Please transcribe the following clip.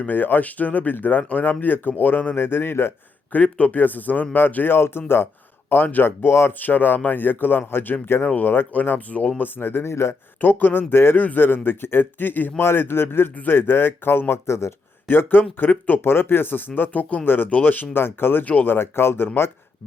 Düğmeyi aştığını bildiren önemli yakım oranı nedeniyle kripto piyasasının merceği altında. Ancak bu artışa rağmen yakılan hacim genel olarak önemsiz olması nedeniyle token'ın değeri üzerindeki etki ihmal edilebilir düzeyde kalmaktadır. Yakım, kripto para piyasasında tokenları dolaşımdan kalıcı olarak kaldırmak.